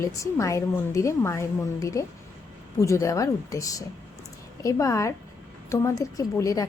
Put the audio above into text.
চলেছি মায়ের মন্দিরে পুজো দেওয়ার উদ্দেশ্যে। এবার তোমাদেরকে বলে রাখি।